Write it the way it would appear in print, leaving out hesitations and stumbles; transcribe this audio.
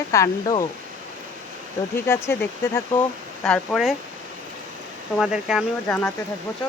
কাণ্ড। তো ঠিক আছে, দেখতে থাকো, তারপরে তোমাদেরকে আমিও জানাতে থাকবো। চলো।